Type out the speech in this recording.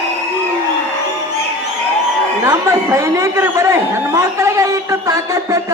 ನಮ್ಮ ಸೈನಿಕರು ಬರೇ ಹೆಣ್ಮಕ್ಳಿಗೆ ಇಟ್ಟು ತಾಕತ್ತೈತೆ.